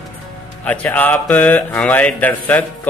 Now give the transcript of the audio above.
अच्छा, आप हमारे दर्शक।